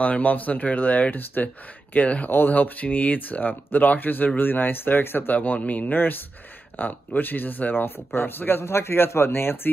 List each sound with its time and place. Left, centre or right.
0.0 s speech: left
8.6 s speech: left